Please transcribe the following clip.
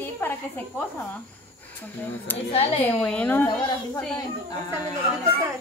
Sí, para que se cosa, va. Y sale. Qué bueno. Sí.